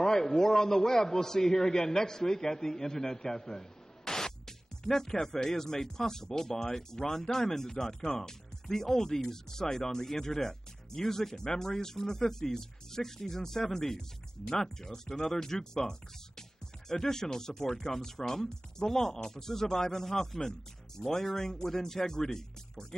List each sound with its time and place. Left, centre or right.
0.0 s a man's voice: centre